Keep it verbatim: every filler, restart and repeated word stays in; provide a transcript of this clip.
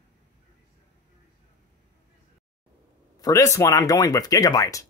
For this one, I'm going with Gigabyte.